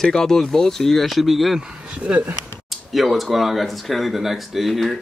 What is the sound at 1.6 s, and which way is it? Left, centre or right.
Speech, right.